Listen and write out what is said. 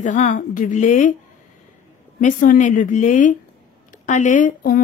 Grains de blé, moissonner le blé, aller au.